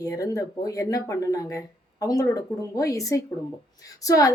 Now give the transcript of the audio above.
இறந்தப்போ என்ன பண்ணுனாங்க? அவங்களோட குடும்பம் இசை குடும்பம். ஸோ.